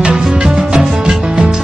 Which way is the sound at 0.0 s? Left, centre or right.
Right.